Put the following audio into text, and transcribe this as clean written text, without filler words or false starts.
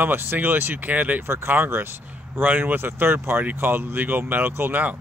I'm a single issue candidate for Congress, running with a third party called Legal Medical Now.